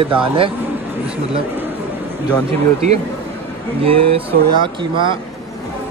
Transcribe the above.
दाल है इस मतलब जौन सी भी होती है। ये सोया कीमा।